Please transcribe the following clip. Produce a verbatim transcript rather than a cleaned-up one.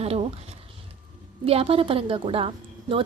వ్యాపార పరంగా కూడా.